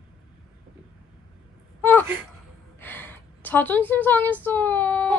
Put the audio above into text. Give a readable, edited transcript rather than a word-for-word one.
아, 자존심 상했어.